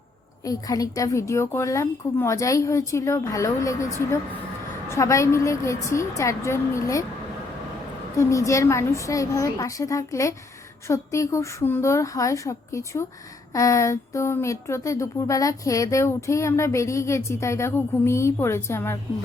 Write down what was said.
এই খানিকটা ভিডিও করলাম। খুব মজাই হয়েছিল, ভালোও লেগেছিল। সবাই মিলে গেছি, চারজন মিলে। তো নিজের মানুষরা এভাবে পাশে থাকলে সত্যিই খুব সুন্দর হয় সব কিছু। তো মেট্রোতে দুপুরবেলা খেয়ে দিয়ে উঠেই আমরা বেরিয়ে গেছি, তাই দেখো ঘুমিয়েই পড়েছে আমার।